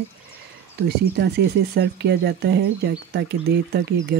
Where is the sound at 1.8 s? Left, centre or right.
Right.